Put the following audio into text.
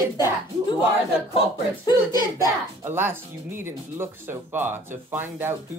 Did that? Who are the culprits? Who did that? Alas, you needn't look so far to find out who.